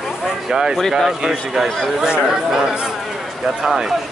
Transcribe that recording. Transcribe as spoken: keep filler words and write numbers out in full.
Put it Guys, guys, down first. Easy, guys. Put it down. It's not, got time.